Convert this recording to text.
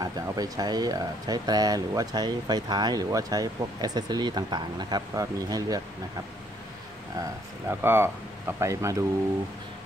อาจจะเอาไปใช้แตรหรือว่าใช้ไฟท้ายหรือว่าใช้พวกอ c เซสซอรี่ต่างๆนะครับ ก็มีให้เลือกนะครับ เสร็จแล้วก็ต่อไปมาดู